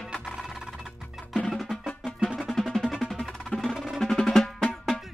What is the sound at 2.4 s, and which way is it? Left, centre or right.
Music, centre.